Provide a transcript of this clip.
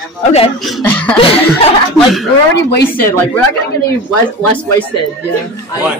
Okay. Like, we're already wasted. Like, we're not gonna get any less wasted. Yeah.